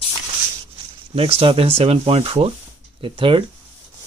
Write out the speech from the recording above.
Next आते हैं 7.4 third.